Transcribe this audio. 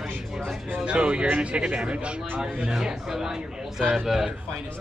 So you're gonna take a damage. No. So I have the.